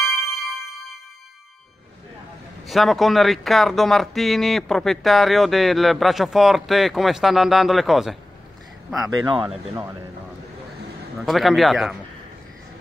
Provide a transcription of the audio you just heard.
Siamo con Riccardo Martini, proprietario del Braccioforte. Come stanno andando le cose? Ma benone, benone. No. Non Cosa è cambiato?